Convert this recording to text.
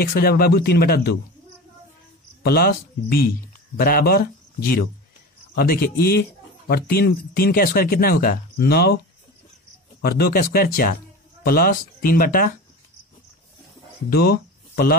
X का जवाब बाबू 3/2 plus B बराबर 0। अब देखिए ए और 3 का स्क्वायर कितना होगा 9 और 2 का स्क्वायर 4 प्लस 3/2 plus.